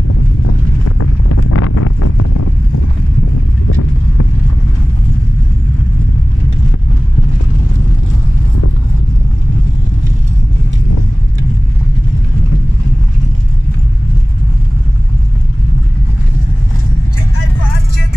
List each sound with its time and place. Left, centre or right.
0.9 s wind noise: left